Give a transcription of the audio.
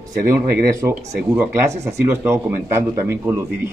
Se dé un regreso seguro a clases, así lo he estado comentando también con los dirigentes.